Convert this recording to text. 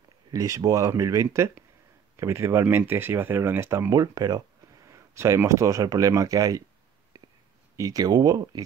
Lisboa 2020, que principalmente se iba a celebrar en Estambul, pero sabemos todos el problema que hay y que hubo y